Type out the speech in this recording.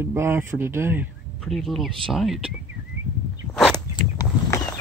Goodbye for today. Pretty little sight.